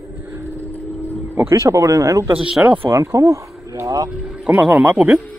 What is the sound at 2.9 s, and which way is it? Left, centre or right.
Speech, right.